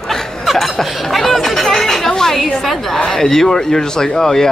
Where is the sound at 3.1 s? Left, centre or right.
Centre.